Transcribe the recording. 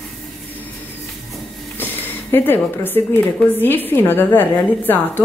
E devo proseguire così fino ad aver realizzato